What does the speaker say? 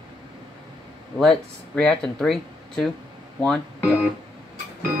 Let's react in 3, 2, 1, go.